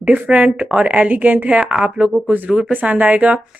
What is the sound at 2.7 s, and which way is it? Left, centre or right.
Speech, right.